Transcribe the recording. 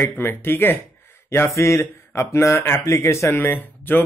में, ठीक है, या फिर अपना एप्लीकेशन में, जो।